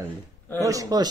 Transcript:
Hoş Öyle oldu. Hoş.